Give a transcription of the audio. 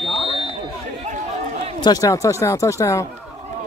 Touchdown, touchdown, touchdown.